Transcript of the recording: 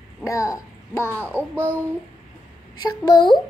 D, B, U, bưu. Sắc bướu.